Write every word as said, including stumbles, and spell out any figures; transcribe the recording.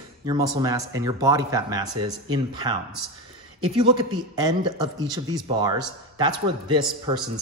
Your muscle mass and your body fat mass is in pounds. If you look at the end of each of these bars, that's where this person's